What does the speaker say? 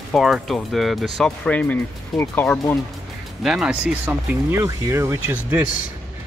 Part of the subframe in full carbon. Then I see something new here, which is this.